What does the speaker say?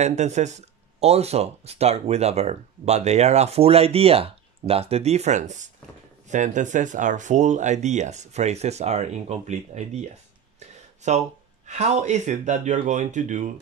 Sentences also start with a verb, but they are a full idea. That's the difference. Sentences are full ideas. Phrases are incomplete ideas. So, how is it that you're going to do